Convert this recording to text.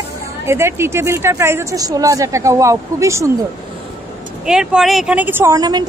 এদের টি টেবিলটার প্রাইস হচ্ছে 16,000 টাকা। ওয়াও, খুবই সুন্দর। এরপরে এখানে কিছু অর্নামেন্ট।